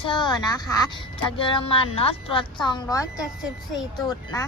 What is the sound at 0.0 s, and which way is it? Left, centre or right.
Speech, centre.